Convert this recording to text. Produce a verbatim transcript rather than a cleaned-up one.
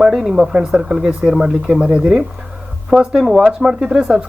ಮಾಡಿ, ನಿಮ್ಮ friend ಸರ್ಕಲ್ಗೆ share ಮಾಡಲಿಕ್ಕೆ ಮರೆಯದಿರಿ. First time watch ಮಾಡ್ತಿದ್ರೆ ಸಬ್ಸ್ಕ್ರೈಬ್.